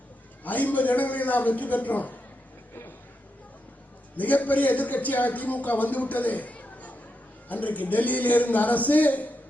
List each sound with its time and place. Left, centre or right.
0.4 s a man's voice: left
4.2 s a man's voice: left